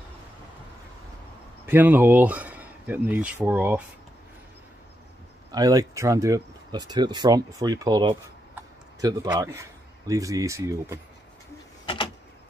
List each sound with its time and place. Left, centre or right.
1.7 s speech: centre
5.5 s speech: centre
11.8 s power windows: left